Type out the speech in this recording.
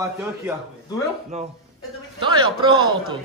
Bateu aqui, ó. Doeu? Não. Então aí, ó, pronto.